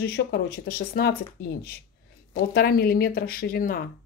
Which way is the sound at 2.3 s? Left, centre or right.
Left.